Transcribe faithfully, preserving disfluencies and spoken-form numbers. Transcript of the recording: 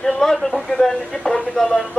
Yıllardır bu güvenlikçi politikalarınızdan